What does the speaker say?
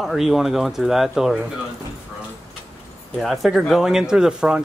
Or you want to go in through that door? Go in through the front. Yeah, I figured going in through the front.